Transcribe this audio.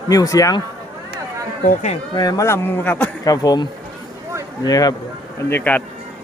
มิวเสียง โปกแห่งมาลำมูครับ ครับผม นี่ครับบรรยากาศ